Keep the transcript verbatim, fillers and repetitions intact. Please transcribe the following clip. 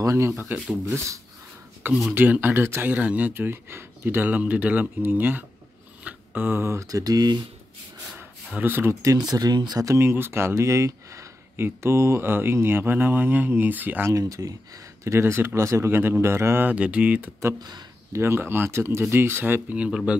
Kawan yang pakai tubeless, kemudian ada cairannya cuy di dalam di dalam ininya. Uh, jadi harus rutin sering satu minggu sekali ya itu uh, ini apa namanya ngisi angin cuy. Jadi ada sirkulasi pergantian udara, jadi tetap dia nggak macet. Jadi saya ingin berbagi.